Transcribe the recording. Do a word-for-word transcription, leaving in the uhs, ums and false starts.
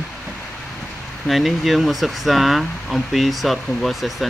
ថ្ងៃនេះយើងមកសិក្សាអំពី short conversation។